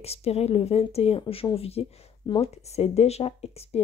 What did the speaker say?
Expiré le 21 janvier, donc c'est déjà expiré.